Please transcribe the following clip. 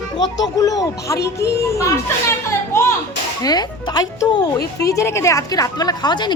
কতগুলো ভারী কি? হ্যাঁ তাই তো, এই ফ্রিজে রেখে দে, আজকে রাত্রেবেলা খাওয়া যায় না।